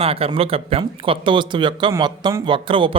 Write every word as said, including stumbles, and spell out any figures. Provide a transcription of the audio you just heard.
ఆకారంలో కప్పాం. కొత్త వస్తువు యొక్క మొత్తం వక్ర ఉప.